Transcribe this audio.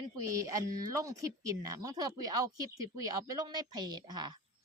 ปุ้ยอันลงคลิปกินน่ะ บางเทื่อปุ้ยเอาคลิปที่ปุ้ยเอาไปลงในเพจอะค่ะ